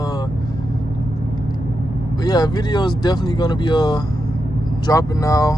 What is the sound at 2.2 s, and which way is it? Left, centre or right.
Speech, centre.